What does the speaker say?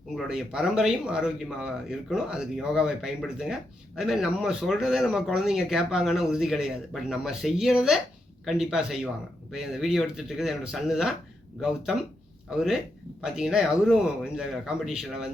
உங்களுடைய பரம்பரையும் ஆரோக்கியமாக இருக்கணும். அதுக்கு யோகாவை பயன்படுத்துங்க. அதுமாதிரி நம்ம சொல்கிறத நம்ம குழந்தைங்க கேட்பாங்கன்னு உறுதி கிடையாது. பட் நம்ம செய்கிறத கண்டிப்பாக செய்வாங்க. இப்போ இந்த வீடியோ எடுத்துகிட்டு இருக்கிறது என்னோடய சன்னு தான், கௌதம். அவர் பார்த்தீங்கன்னா அவரும் இந்த காம்படிஷனில் வந்து.